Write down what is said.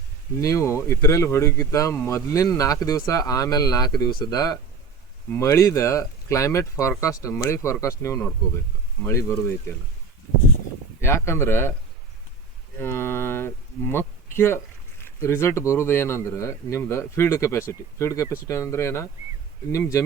ನೀವು ಇದ್ರಲ್ಲಿ ಹೊಡಿಯೋಕ್ಕಿಂತ ಮೊದಲಿನ 4 ದಿವಸ, ಆಮೇಲೆ 4 ದಿವಸದ ಮಳಿದ ಕ್ಲೈಮೇಟ್ ಫಾರ್ಕಾಸ್ಟ್, ಮಳಿ ಫಾರ್ಕಾಸ್ಟ್ ನೀವು ನೋಡ್ಕೋಬೇಕು. ಮಳಿ ಬರೋದೈತಿ ಅಲ್ಲ. ಯಾಕಂದ್ರೆ ಮುಖ್ಯ ರಿಸಲ್ಟ್ ಬರೋದು ಏನಂದ್ರೆ ನಿಮ್ದು field capacity. Field capacity ಅಂದ್ರೆ ಏನ? ನಿಮ್ಮ ಜಮೀನು.